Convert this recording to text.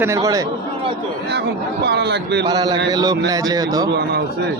এরপরে এখন পাড়া লাগবে, পাড়া লাগবে, লোক নাই যেহেতু। গরু আনা হচ্ছে।